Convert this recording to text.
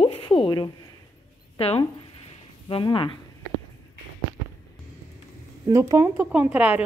O furo. Então, vamos lá. No ponto contrário.